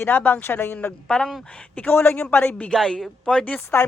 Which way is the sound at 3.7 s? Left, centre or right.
Left.